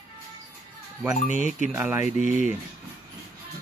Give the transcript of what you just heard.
วันนี้กินอะไรดี